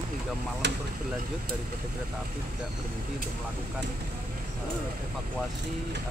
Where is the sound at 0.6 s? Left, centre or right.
Right.